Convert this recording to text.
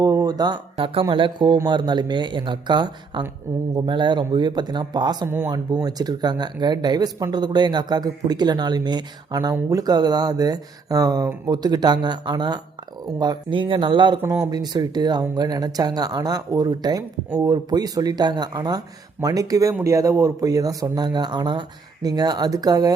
தான் அக்கா மேலே கோவமாக இருந்தாலுமே எங்கள் அக்கா உங்கள் மேலே ரொம்பவே பார்த்தீங்கன்னா பாசமும் அன்பும் வச்சுட்டு இருக்காங்க. அங்கே டைவர்ஸ் பண்ணுறது கூட எங்கள் அக்காவுக்கு பிடிக்கலனாலுமே ஆனால் உங்களுக்காக தான் அது ஒத்துக்கிட்டாங்க. ஆனால் நீங்கள் நல்லா இருக்கணும் அப்படின்னு சொல்லிட்டு அவங்க நினச்சாங்க. ஆனால் ஒரு டைம் ஒரு பொய் சொல்லிட்டாங்க. ஆனால் மன்னிக்கவே முடியாத ஒரு பொய்யை தான் சொன்னாங்க. ஆனால் நீங்கள் அதுக்காக.